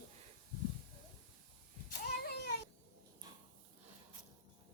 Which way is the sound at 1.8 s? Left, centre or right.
Left.